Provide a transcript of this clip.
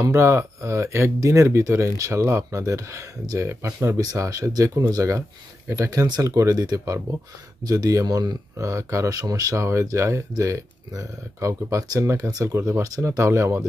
আমরা একদিনের ভিতরে ইনশাল্লাহ আপনাদের যে পার্টনার ভিসা আসে যে কোনো জায়গা, এটা ক্যান্সেল করে দিতে পারবো। যদি এমন কারো সমস্যা হয়ে যায় যে কাউকে পাচ্ছেন না, ক্যান্সেল করতে পারছেন না, তাহলে আমাদের